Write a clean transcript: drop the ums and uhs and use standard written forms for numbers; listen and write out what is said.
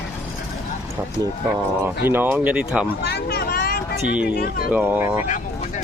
ครับนี่ก็พี่น้องญาติธรรม ที่รอ